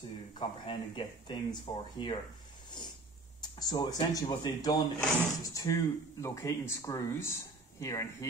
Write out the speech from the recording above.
To comprehend and get things for here. So essentially what they've done is there's two locating screws here and here.